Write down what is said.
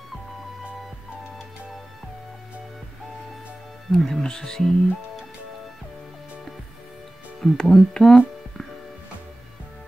Hacemos así un punto.